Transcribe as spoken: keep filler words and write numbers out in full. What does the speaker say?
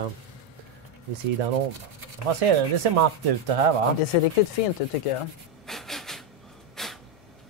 Vid sidan om. Vad ser du? Det ser matt ut det här, va? Det ser riktigt fint ut tycker jag.